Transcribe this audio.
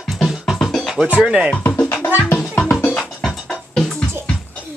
What's your name?